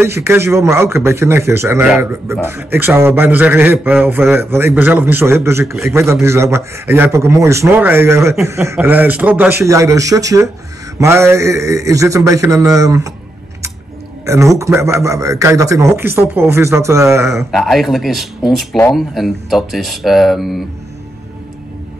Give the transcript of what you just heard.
Beetje casual, maar ook een beetje netjes. En ik zou bijna zeggen hip, want ik ben zelf niet zo hip, dus ik weet dat niet zo. Maar, en jij hebt ook een mooie snor, een stropdasje, jij een shirtje. Maar is dit een beetje een hoek, kan je dat in een hokje stoppen of is dat... Nou, eigenlijk is ons plan, en dat is...